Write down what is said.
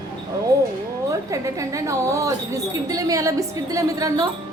ओ ओ, थंड थंड ना. ओ, बिस्किट दिले मी याला, बिस्किट दिले मित्रांनो.